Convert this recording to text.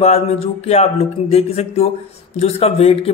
बाद में जो कि आप लुकिंग देख सकते हो, जो इसका वेट के।